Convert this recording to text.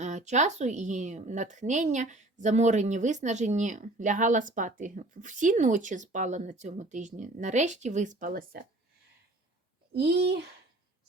часу і натхнення, заморені, виснажені, лягала спати. Всі ночі спала на цьому тижні, нарешті виспалася. І